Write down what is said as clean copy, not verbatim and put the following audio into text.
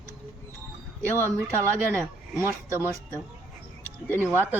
એવા મીઠા લાગે ને, મસ્ત મસ્ત, તેની વાત.